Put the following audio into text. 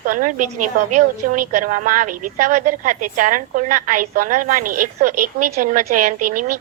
સોનલ બીજની ભવ્ય ઉજવણી કરવામાં આવી. વિસાવદર ખાતે ચારણકુળના આઈ સોનલમાની 101મી જન્મ જયંતિ નિમિત્તે.